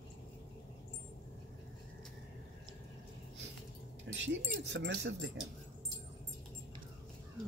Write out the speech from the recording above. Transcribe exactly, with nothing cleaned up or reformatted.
Is she being submissive to him?